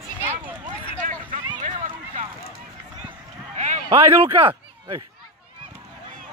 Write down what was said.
Ajde, Luka! Ej.